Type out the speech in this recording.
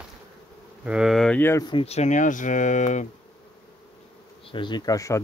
El funcționează, să zic așa,